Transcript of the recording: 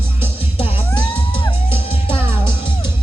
8 9